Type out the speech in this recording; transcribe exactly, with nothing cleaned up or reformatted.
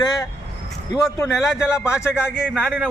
ಇವತ್ತು ನೆಲ ಜಲ ಭಾಷೆಗಾಗಿ ನಾಡಿನ.